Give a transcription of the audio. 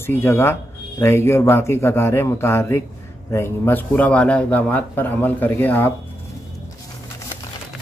उसी जगह रहेगी और बाकी कतारें मुतहर्रिक रहेंगी। मज़कूरा वाला इक़दामात पर अमल करके आप।